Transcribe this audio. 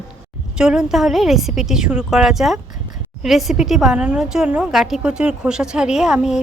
চলুন তাহলে রেসিপিটি শুরু করা যাক। রেসিপিটি বানানোর জন্য গাঠি কচুর খোসা ছাড়িয়ে আমি এই